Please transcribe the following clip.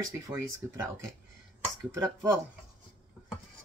Before you scoop it out. Okay, scoop it up full.